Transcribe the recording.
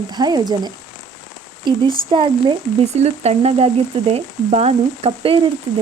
ಯೋಜನೆ. ಇದಿಷ್ಟಾಗಲೇ ಬಿಸಿಲು ತಣ್ಣಗಾಗಿರ್ತದೆ, ಬಾನು ಕಪ್ಪೇರಿರ್ತದೆ.